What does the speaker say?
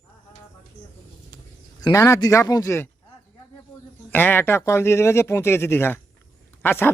না না, দীঘা পৌঁছে। হ্যাঁ, একটা কল দিয়ে দেবে যে পৌঁছে গেছি দীঘা। আর।